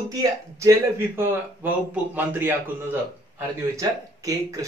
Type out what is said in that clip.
പുതിയ ജലവിഭവ വകുപ്പ് മന്ത്രിയാക്കുന്നത് ആരെന്ന് ചോദിച്ചാൽ കെ.